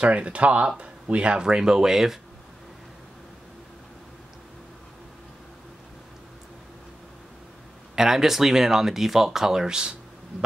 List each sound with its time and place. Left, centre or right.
0.0 s speech: right; by 2.1 s centre
7.9 s speech: centre